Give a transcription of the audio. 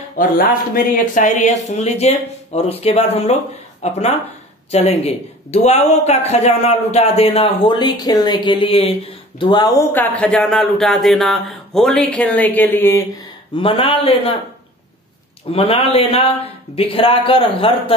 और लास्ट मेरी एक शायरी है, सुन लीजिए और उसके बाद हम लोग अपना चलेंगे। दुआओं का खजाना लुटा देना होली खेलने के लिए, दुआओं का खजाना लुटा देना होली खेलने के लिए, मना लेना, मना लेना बिखरा कर हर।